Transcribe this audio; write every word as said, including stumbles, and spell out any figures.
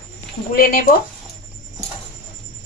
গুলে নেব।